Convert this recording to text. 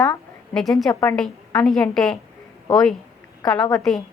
నిజం చెప్పండి అని అంటే, ఓయ్ కళావతి.